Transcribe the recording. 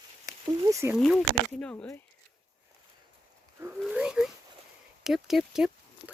อุ้ยเสียงยุ่งกันเลยพี่น้องเอ้ย เก็บเก็บเก็บ